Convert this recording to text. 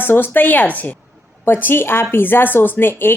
Sauce તૈયાર છે. પછી આ પીઝા સોસને એક